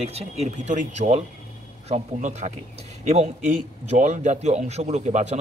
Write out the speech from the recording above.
দেখছেন এর ভিতরেই জল সম্পূর্ণ থাকে এবং এই জল জাতীয় অংশগুলোকে বাঁচানো।